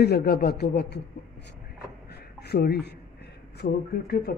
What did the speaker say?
Laga bato bato. Sorry. So beautiful.